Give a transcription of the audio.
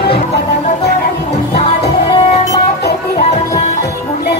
ఉన్నాడే మా కేటీఆర్ అన్న. గుండె.